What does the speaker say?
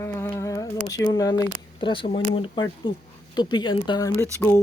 Ano kasi yung nanay. Tara, samahan niyo muna part 2. Tupian time. Let's go.